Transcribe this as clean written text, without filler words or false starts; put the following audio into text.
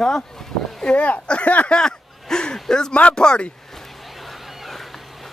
Huh? Yeah. This is my party.